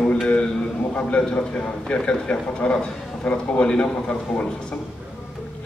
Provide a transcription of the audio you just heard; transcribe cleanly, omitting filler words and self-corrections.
المقابلة جرت فيها كانت فيها فترات قوة لنا وفترات قوة للخصم.